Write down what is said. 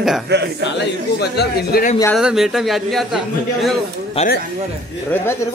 साला इनको मतलब इनके टाइम याद आता, मेरे टाइम याद नहीं आता। अरे रोहित भाई, तेरे।